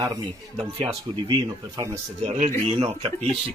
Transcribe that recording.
Da un fiasco di vino per farmi assaggiare il vino, capisci.